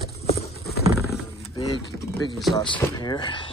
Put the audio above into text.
Big, big exhaust here.